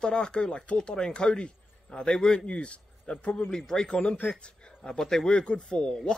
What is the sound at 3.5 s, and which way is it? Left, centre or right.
A man's voice, centre.